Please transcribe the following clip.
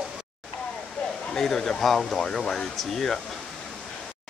呢度就炮台嘅遺址啦。